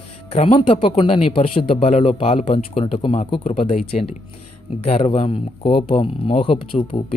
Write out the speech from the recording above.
క్రమం తప్పకుండా నీ పరిశుద్ధ బలలో పాలు పంచుకున్నట్టుకు మాకు కృప దయచేయండి. గర్వం, కోపం, మోహపు చూపు,